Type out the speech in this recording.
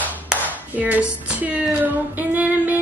Here's two, and then a